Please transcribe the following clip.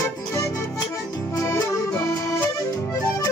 (no speech)